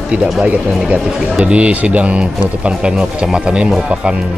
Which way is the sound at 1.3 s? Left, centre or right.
Right.